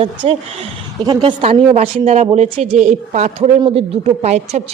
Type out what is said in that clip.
যাচ্ছে। এখানকার স্থানীয় বাসিন্দারা বলেছে যে এই পাথরের মধ্যে দুটো পায়ের ছাপ।